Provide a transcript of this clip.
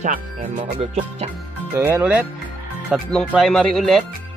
Chak. Ayan mga kabel, chuk chak. So, ayan ulit. Tatlong primary ulit.